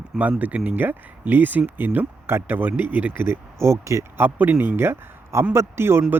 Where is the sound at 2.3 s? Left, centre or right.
Right.